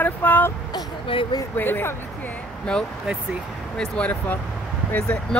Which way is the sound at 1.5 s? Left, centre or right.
Left.